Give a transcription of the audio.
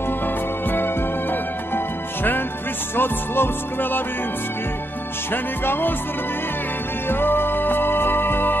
შენთვის ცოცხლობს ყველა ვინც კი შენი გამოზრდილია.